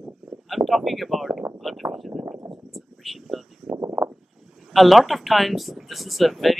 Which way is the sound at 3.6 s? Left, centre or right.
Right.